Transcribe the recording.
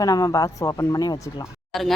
இப்போ நம்ம box open பண்ணி வச்சுக்கலாம். பாருங்க.